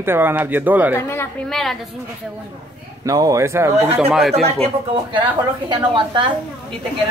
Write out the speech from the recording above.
Va a ganar $10. También las primeras de 5 segundos. No, esa es un poquito más de tiempo. Tiempo que vos querás, solo que ya no aguantás y te querés.